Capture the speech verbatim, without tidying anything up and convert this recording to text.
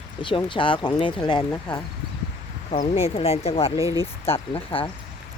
ในช่วงเช้าของเนเธอร์แลนด์นะคะ ของเนเธอร์แลนด์จังหวัดเลลิสตัดนะคะ